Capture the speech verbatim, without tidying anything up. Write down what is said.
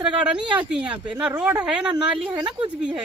गाड़ा नहीं आती यहाँ पे, ना रोड है, ना नाली है, ना कुछ भी है।